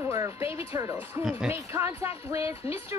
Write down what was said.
Were baby turtles who made contact with Mr.